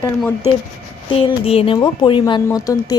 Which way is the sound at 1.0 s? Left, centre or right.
Left.